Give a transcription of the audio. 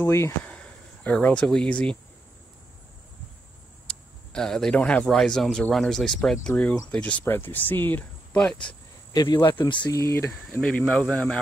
Or relatively easy. They don't have rhizomes or runners they spread through. They just spread through seed. But if you let them seed and maybe mow them